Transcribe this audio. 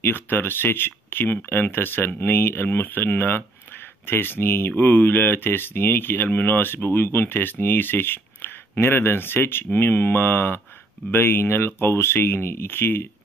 İhtar seç kim ente sen neyi el müsenna tesniyeyi öyle tesniye ki el münasibe uygun tesniyeyi seç. Nereden seç? Mimma beynel kavseyni iki.